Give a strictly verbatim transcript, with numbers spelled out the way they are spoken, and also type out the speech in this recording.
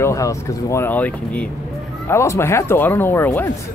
Grill House because we wanted all you can eat. I lost my hat though. I don't know where it went.